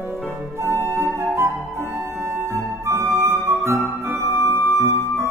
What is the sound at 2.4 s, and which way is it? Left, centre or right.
Flute, right.